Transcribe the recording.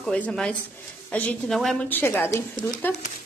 Coisa, mas a gente não é muito chegada em fruta.